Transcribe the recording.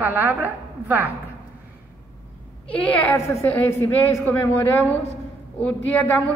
Palavra vaca. E esse mês comemoramos o Dia da Mulher.